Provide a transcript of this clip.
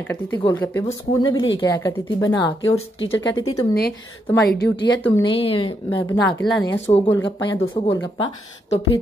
करती थी गोलगप्पे, वो स्कूल में भी लेके आया करती थी बना के, और टीचर कहती थी तुमने, तुम्हारी ड्यूटी है, तुमने बना के लाने हैं 100 गोलगप्पा या 200 गोलगप्पा। तो फिर।